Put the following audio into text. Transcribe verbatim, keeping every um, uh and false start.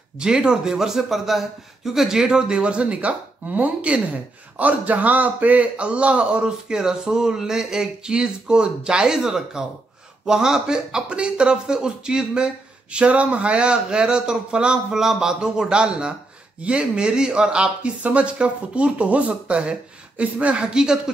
जेठ और देवर से पर्दा है, क्योंकि जेठ और देवर से निकाह मुमकिन है। और जहां पे अल्लाह और उसके रसूल ने एक चीज को जायज रखा हो, वहां पे अपनी तरफ से उस चीज में शर्म, हया, गैरत और फलां फलां बातों को डालना, ये मेरी और आपकी समझ का फतूर तो हो सकता है, इसमें हकीकत कुछ।